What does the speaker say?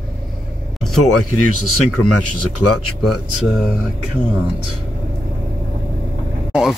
I thought I could use the Synchromesh as a clutch, but I can't. Not a